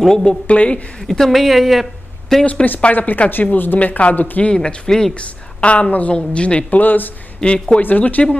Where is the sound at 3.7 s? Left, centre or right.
Left.